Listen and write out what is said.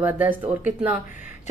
ज़बरदस्त और कितना।